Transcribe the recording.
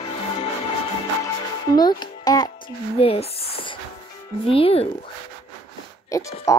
Look at this view. It's